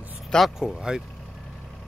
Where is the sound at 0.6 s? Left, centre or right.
Centre.